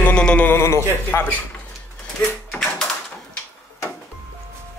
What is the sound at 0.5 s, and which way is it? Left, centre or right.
Speech, left.